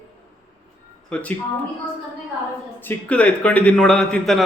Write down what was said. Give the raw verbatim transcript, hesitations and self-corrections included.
So ಚಿಕ್ಕ ಅವನಿಗೋಸ್ಕರನೇ ಖಾರ ಜಾಸ್ತಿ. ಚಿಕ್ಕದ ಎತ್ಕೊಂಡಿದ್ದೀನಿ, ನೋಡೋಣ ತಿಂತಾನ.